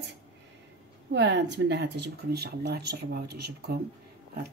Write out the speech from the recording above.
ونتمنىها تعجبكم ان شاء الله، تجربوها وتعجبكم.